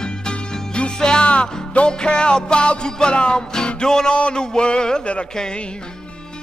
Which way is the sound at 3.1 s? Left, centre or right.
Left.